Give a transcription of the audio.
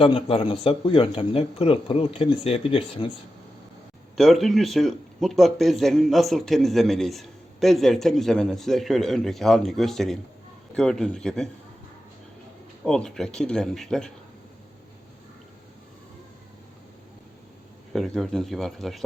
Çaydanlıklarınızda bu yöntemle pırıl pırıl temizleyebilirsiniz. Dördüncüsü, mutfak bezlerini nasıl temizlemeliyiz? Bezleri temizlemeden size şöyle önceki halini göstereyim. Gördüğünüz gibi oldukça kirlenmişler. Şöyle gördüğünüz gibi arkadaşlar.